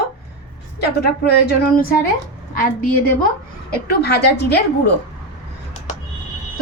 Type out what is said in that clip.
যতটা প্রয়োজন অনুসারে। আর দিয়ে দেব একটু ভাজা জিরের গুঁড়ো।